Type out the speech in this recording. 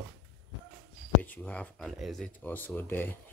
which you have an exit also there.